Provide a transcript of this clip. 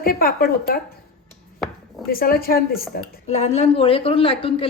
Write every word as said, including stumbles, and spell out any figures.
हे पापड होतात, दिसायला छान दिसतात. लहान लहान गोळे करून लाटून केले.